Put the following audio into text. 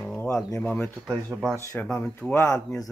No, ładnie mamy tutaj, zobaczcie, mamy tu ładnie.